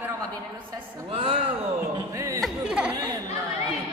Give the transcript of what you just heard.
Però va bene lo stesso. Wow! Fortunella!